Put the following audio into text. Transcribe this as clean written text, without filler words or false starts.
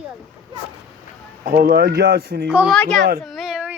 Kolay gelsin, iyi Kolay uykular. gelsin.